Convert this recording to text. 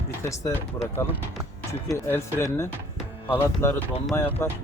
Viteste bırakalım. Çünkü el freninin halatları donma yapar.